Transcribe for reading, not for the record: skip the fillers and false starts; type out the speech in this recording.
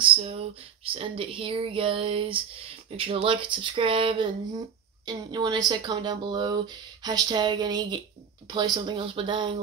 So just end it here, guys. Make sure to like and subscribe, and when I said comment down below, hashtag any play something else but Dying.